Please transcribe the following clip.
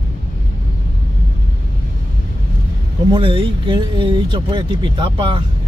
Como le he dicho, pues Tipitapa.